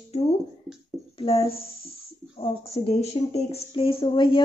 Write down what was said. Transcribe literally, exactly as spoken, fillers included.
two plus oxidation takes place over here.